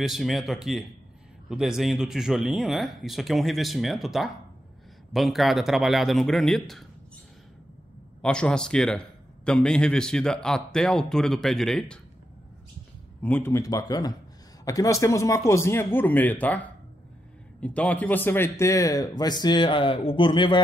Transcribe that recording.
Revestimento aqui do desenho do tijolinho, né? Isso aqui é um revestimento, tá? Bancada trabalhada no granito. Ó a churrasqueira também revestida até a altura do pé direito. Muito, muito bacana. Aqui nós temos uma cozinha gourmet, tá? Então aqui você vai ter, o gourmet vai